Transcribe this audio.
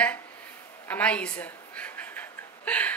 A Maísa.